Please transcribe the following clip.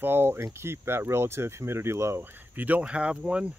Fall and keep that relative humidity low. If you don't have one,